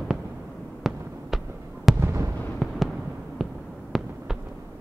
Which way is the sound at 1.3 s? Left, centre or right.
Centre.